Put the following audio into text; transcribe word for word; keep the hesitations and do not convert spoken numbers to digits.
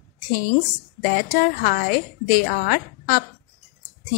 Things that are high, they are up.